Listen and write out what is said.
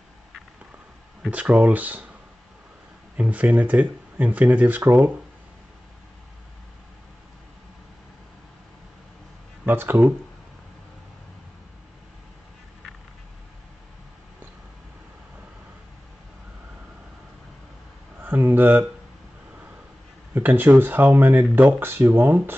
It scrolls infinity, infinitive scroll. That's cool. And you can choose how many docks you want.